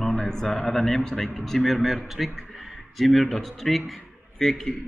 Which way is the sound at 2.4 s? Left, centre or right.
Centre.